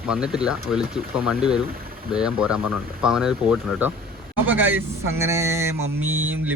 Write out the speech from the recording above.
വന്നിട്ടില്ല, വിളിച്ചു. ഇപ്പം വണ്ടി വരും, വേഗം പോരാൻ പറഞ്ഞിട്ടുണ്ട്. അപ്പം അങ്ങനെ പോയിട്ടുണ്ട് കേട്ടോ. അപ്പൊ ഗൈസ്, അങ്ങനെ മമ്മിയും.